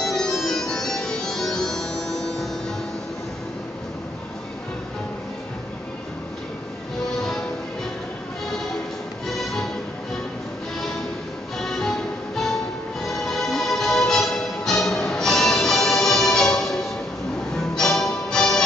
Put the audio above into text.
(no speech)